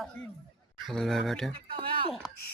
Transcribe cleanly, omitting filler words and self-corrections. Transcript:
সজল ভাই ব্যাটে।